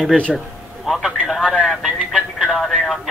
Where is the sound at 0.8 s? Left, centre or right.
Centre.